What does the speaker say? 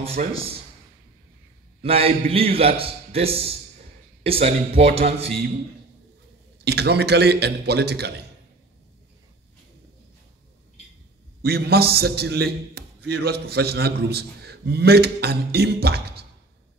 Conference. And I believe that this is an important theme, economically and politically. We must certainly, various professional groups, make an impact.